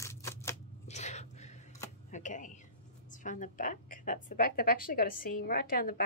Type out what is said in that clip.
Okay, let's find the back. That's the back. They've actually got a seam right down the back.